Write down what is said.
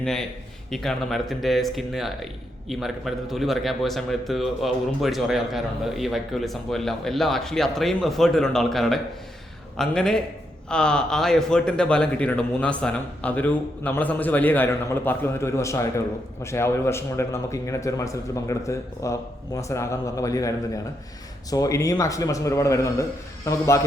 പിന്നെ ഈ കാണുന്ന മരത്തിന്റെ സ്കിന്ന്, ഈ മരത്തിന്റെ തൊലി പറിക്കാൻ പോയ സമയത്ത് ഉറുമ്പ് അടിച്ച കുറേ ആൾക്കാരുണ്ട്. ഈ വൈക്കോൽ സംഭവം എല്ലാം ആക്ച്വലി അത്രയും എഫേർട്ടിലുണ്ട് ആൾക്കാരുടെ. അങ്ങനെ ആ എഫേർട്ടിന്റെ ഫലം കിട്ടിയിട്ടുണ്ട് മൂന്നാം സ്ഥാനം. അതൊരു നമ്മളെ സംബന്ധിച്ച് വലിയ കാര്യമാണ്. നമ്മൾ പാർക്കിൽ വന്നിട്ട് ഒരു വർഷമായിട്ടേ ഉള്ളൂ. പക്ഷേ ആ ഒരു വർഷം കൊണ്ട് തന്നെ നമുക്ക് ഇങ്ങനത്തെ ഒരു മത്സരത്തിൽ പങ്കെടുത്ത് മൂന്നാം സ്ഥാനമാകാന്ന് പറഞ്ഞാൽ വലിയ കാര്യം തന്നെയാണ്. സോ ഇനിയും ആക്ച്വലി മത്സരം ഒരുപാട് വരുന്നുണ്ട്. നമുക്ക് ബാക്കി.